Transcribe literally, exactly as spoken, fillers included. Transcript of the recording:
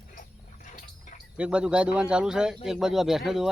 એક બાજુ ગાય દોવાનું ચાલુ છે, એક બાજુ આ ભેંસને દોવા.